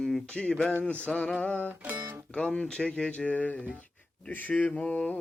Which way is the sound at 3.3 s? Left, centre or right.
Left.